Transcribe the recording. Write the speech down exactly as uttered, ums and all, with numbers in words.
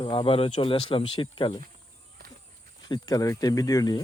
তো আবারও চলে আসলাম শীতকালে, শীতকালের একটা ভিডিও নিয়ে।